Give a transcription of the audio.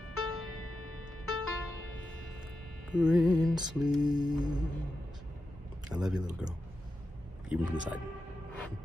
Green sleeves. I love you, little girl. Even from the side.